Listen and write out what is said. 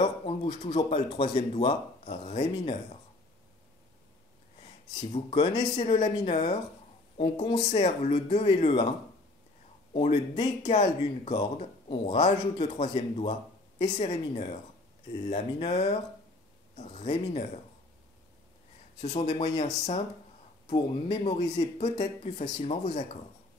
On ne bouge toujours pas le troisième doigt, Ré mineur. Si vous connaissez le La mineur, on conserve le 2 et le 1, on le décale d'une corde, on rajoute le troisième doigt et c'est Ré mineur. La mineur, Ré mineur. Ce sont des moyens simples pour mémoriser peut-être plus facilement vos accords.